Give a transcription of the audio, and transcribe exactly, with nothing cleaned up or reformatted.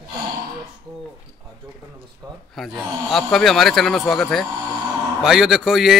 Viewers को हाथ जोड़कर नमस्कार। हाँ जी, हाँ, आपका भी हमारे चैनल में स्वागत है। भाइयों देखो ये।